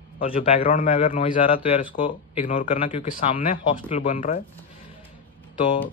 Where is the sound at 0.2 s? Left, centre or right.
Left.